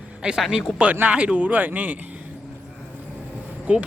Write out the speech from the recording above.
ไอสัตว์นี่กูเปิดหน้าให้ดูด้วยนี่ กู